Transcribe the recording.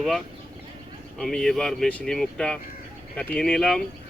আমি এবার মেশিনে মুখটা কাটিয়ে নিলাম।